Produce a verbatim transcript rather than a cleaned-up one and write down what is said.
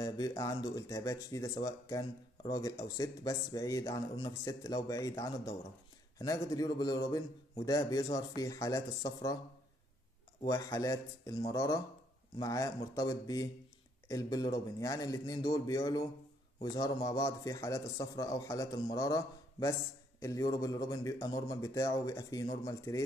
بيبقى عنده التهابات شديدة سواء كان راجل أو ست، بس بعيد عن قلنا في الست لو بعيد عن الدورة. هناخد ال urobilinogen، وده بيظهر في حالات الصفرة وحالات المرارة مع مرتبط بالبيلروبين، يعني الاتنين دول بيعلوا ويظهروا مع بعض في حالات الصفرة أو حالات المرارة، بس ال urobilinogen بيبقى normal بتاعه، بيبقى فيه normal trace.